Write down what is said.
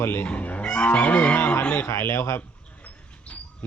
เลย25,000นี่ขายแล้วครับ